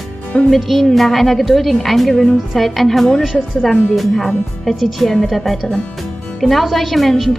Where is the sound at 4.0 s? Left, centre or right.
Centre.